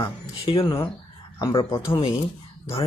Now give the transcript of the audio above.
সেজন্য আমরা প্রথমেই ধরে।